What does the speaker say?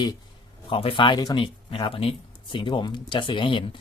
ของไฟฟ้าอิเล็กทรอนิกส์นะครับ อันนี้สิ่งที่ผมจะสื่อให้เห็น